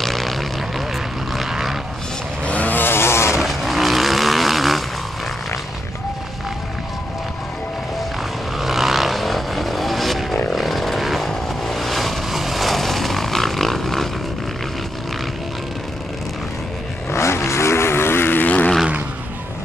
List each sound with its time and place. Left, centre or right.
0.0 s vehicle: centre
2.4 s vehicle: left
2.7 s chainsaw: left
3.3 s vehicle: centre
8.5 s vehicle: centre
17.1 s vehicle: left